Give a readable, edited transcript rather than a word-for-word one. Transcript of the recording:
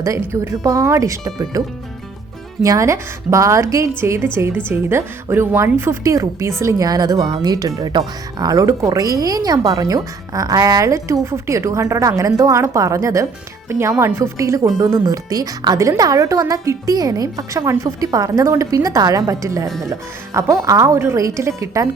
എനിക്ക് ഒരുപാട് ഇഷ്ടപ്പെട്ടു. ഞാൻ ബാർഗെയിൻ ചെയ്ത് ചെയ്ത് ചെയ്ത് ഒരു 150 റുപ്പീസിൽ ഞാനത് വാങ്ങിയിട്ടുണ്ട് കേട്ടോ. ആളോട് കുറേ ഞാൻ പറഞ്ഞു. അയാൾ 250-ഓ 200-ഓ അങ്ങനെ എന്തോ ആണ് പറഞ്ഞത്. അപ്പം ഞാൻ 150-ൽ കൊണ്ടുവന്ന് നിർത്തി. അതിലും താഴോട്ട് വന്നാൽ കിട്ടിയേനെ, പക്ഷെ 150 പറഞ്ഞതുകൊണ്ട് പിന്നെ താഴാൻ പറ്റില്ലായിരുന്നല്ലോ. അപ്പോൾ ആ ഒരു റേറ്റിൽ കിട്ടാൻ.